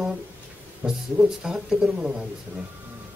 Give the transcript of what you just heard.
すごい伝わってくるものがあるんですよね。